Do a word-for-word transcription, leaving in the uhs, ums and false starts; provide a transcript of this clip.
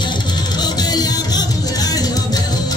Òkèlè àkọ́bù láàrin ọbẹ̀ o.